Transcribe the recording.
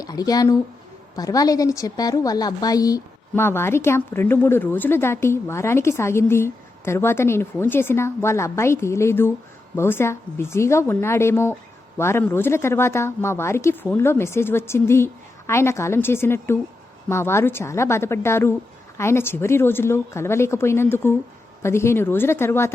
అడిగాను. పర్వాలేదని చెప్పారు వాళ్ళ అబ్బాయి. మా వారి క్యాంప్ 2-3 రోజులు దాటి వారానికి సాగింది. తరువాత నేను ఫోన్ చేసినా వాళ్ళ అబ్బాయి తీయలేదు. బహుశా బిజీగా ఉన్నాడేమో. వారం రోజుల తర్వాత మా వారికి ఫోన్లో మెసేజ్ వచ్చింది, ఆయన కాలం చేసినట్టు. మా వారు చాలా బాధపడ్డారు, ఆయన చివరి రోజుల్లో కలవలేకపోయినందుకు. 15 రోజుల తరువాత.